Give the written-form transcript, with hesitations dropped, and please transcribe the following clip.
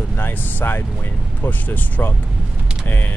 A nice side wind, push this truck, and